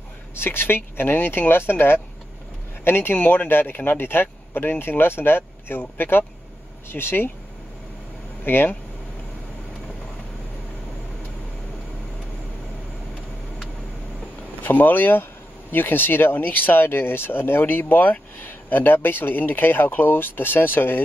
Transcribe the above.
6 feet, and anything less than that, anything more than that, it cannot detect, but anything less than that, it will pick up, as you see. Again. From earlier, you can see that on each side there is an LED bar, and that basically indicates how close the sensor is.